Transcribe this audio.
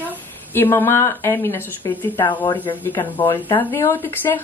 Η μαμά έμεινε στο σπίτι, τα αγόρια βγήκαν βόλτα, διότι ξέχασα.